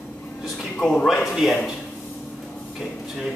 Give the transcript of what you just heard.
Just keep going right to the end. Okay, so you